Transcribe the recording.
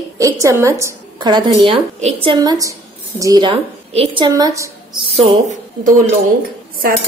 1 चम्मच खड़ा धनिया, 1 चम्मच जीरा, 1 चम्मच सौंफ, 2 लौंग, साथ।